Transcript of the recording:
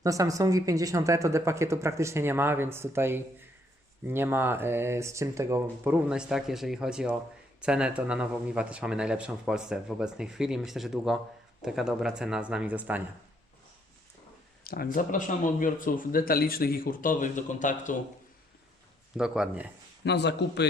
No Samsungi 50e to D-pakietu praktycznie nie ma, więc tutaj nie ma z czym tego porównać, tak? Jeżeli chodzi o cenę, to na nowo Miwa też mamy najlepszą w Polsce w obecnej chwili. Myślę, że długo taka dobra cena z nami zostanie. Tak, zapraszamy odbiorców detalicznych i hurtowych do kontaktu. Dokładnie. Na zakupy.